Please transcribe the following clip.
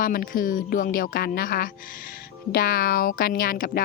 ว่ามันคือดวงเดียวกันนะคะ ดาวการงานกับดาว